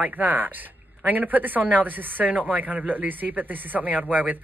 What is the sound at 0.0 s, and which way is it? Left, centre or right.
Speech, right.